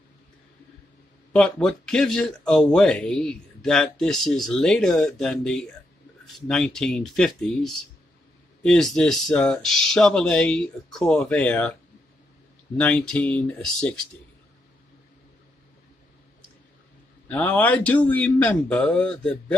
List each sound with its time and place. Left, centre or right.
1.3 s speech: centre
12.7 s speech: centre
17.3 s speech: centre